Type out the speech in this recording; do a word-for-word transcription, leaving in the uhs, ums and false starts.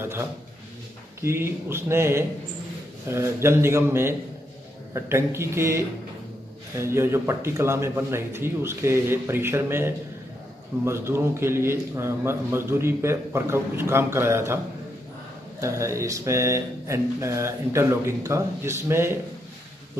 था कि उसने जल निगम में टंकी के ये जो पट्टी कला में बन रही थी उसके परिसर में मजदूरों के लिए मजदूरी पे पर कुछ काम कराया था, इसमें इंटरलॉकिंग का, जिसमें।